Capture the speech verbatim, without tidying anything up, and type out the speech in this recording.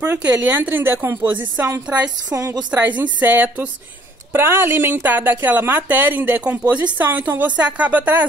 Porque ele entra em decomposição, traz fungos, traz insetos para alimentar daquela matéria em decomposição. Então você acaba trazendo